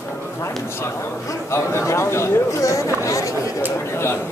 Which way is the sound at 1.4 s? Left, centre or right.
Left.